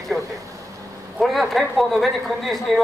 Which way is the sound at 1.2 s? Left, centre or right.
Centre.